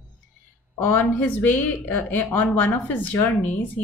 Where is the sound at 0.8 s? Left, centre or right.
Left.